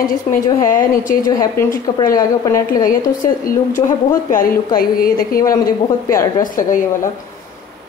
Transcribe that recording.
जिसमें जो है नीचे जो है प्रिंटेड कपड़ा लगा के ऊपर नेट लगाई है, तो उससे लुक जो है बहुत प्यारी लुक आई हुई है। ये देखिए, ये वाला मुझे बहुत प्यारा ड्रेस लगा ये वाला।